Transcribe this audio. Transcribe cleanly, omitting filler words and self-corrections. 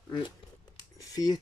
Fire.